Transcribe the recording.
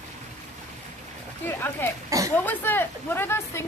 Dude, okay. What are those things?